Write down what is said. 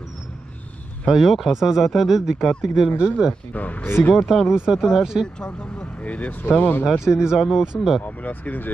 Ha yok, Hasan zaten dedi dikkatli gidelim dedi de. Tamam. Sigortan, ruhsatın, her şey. Çantamda. Ehliyet Tamam, her şey nizami olsun da. Ambulans gelince.